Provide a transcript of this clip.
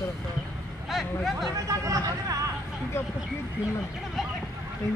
तरह का क्योंकि आपको फिर खेलना है।